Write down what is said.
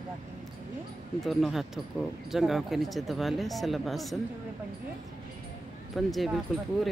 दोनों हाथों को जंघाओं के नीचे दबा ले, शलभासन। पंजे बिल्कुल पूरे।